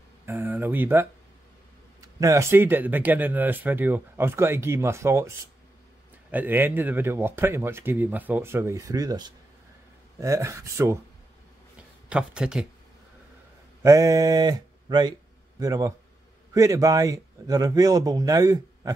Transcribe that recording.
And a wee bit. Now, I said at the beginning of this video, I was going to give my thoughts at the end of the video. Well, I pretty much give you my thoughts the way through this. So, tough titty. Right, where am I? Where to buy? They're available now.